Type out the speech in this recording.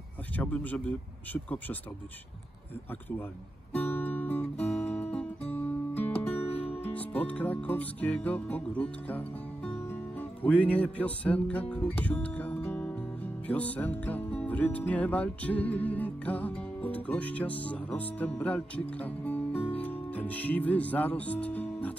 A chciałbym, żeby szybko przestał być aktualny. Spod krakowskiego ogródka płynie piosenka króciutka, piosenka w rytmie walczyka od gościa z zarostem Bralczyka. Ten siwy zarost nad